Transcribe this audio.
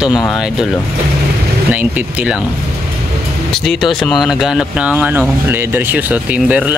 Ito mga idol, oh. 950 lang. Tapos dito sa mga naghanap ng ano, leather shoes, oh, Timberland.